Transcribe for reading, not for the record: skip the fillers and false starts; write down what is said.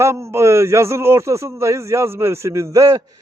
Tam yazın ortasındayız, yaz mevsiminde.